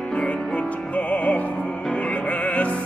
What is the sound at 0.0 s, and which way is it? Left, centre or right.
Music, left.